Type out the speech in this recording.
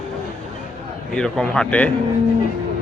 এরকম হাটে।